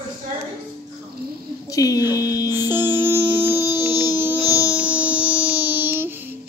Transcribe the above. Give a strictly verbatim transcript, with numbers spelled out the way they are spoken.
Cheese.